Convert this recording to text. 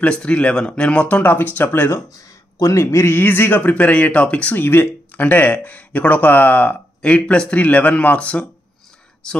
+ 3 11. నేను మొత్తం టాపిక్స్ చెప్పలేదు, కొన్ని మీరు ఈజీగా ప్రిపేర్ అయ్యే టాపిక్స్ ఇవే. అంటే ఇక్కడ ఒక 8 + 3 11 మార్క్స్. సో